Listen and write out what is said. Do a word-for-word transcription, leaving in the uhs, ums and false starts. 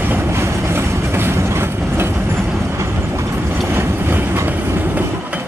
(no speech)